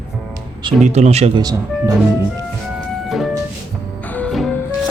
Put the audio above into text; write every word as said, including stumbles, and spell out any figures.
So dito lang siya guys, oh. Daming ink.